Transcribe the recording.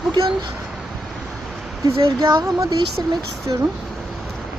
Bugün güzergahımı değiştirmek istiyorum.